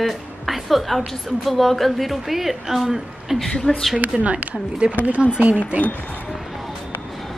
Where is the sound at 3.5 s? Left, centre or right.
Left.